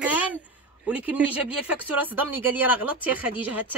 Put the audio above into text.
ولكن ملي جاب لي الفاكتوره صدمني، قال لي راه غلطتي يا خديجة، هاد.